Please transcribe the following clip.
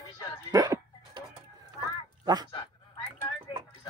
Ah.